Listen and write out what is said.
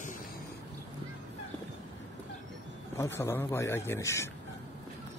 Park alanı bayağı geniş.